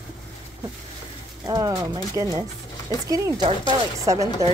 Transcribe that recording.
Oh my goodness. It's getting dark by like 7:30.